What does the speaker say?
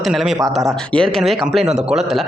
நிலைமையை பார்த்தாரா? ஏற்கனவே கம்ப்ளைண்ட் வந்த குளத்தில்.